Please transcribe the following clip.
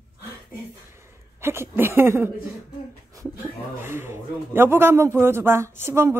됐어. 해킥. 아, 이거 어려운 거. 여보가 한번 보여줘봐. 시범.